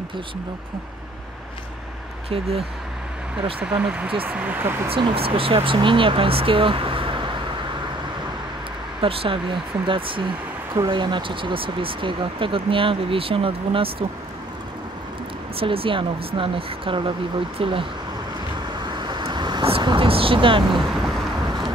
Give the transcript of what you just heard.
Pierwszym roku, kiedy aresztowano 22 kapucynów z kościoła Przemienienia Pańskiego w Warszawie, Fundacji Króla Jana III Sobieskiego. Tego dnia wywieziono 12 Salezjanów znanych Karolowi Wojtyle, skutych z Żydami.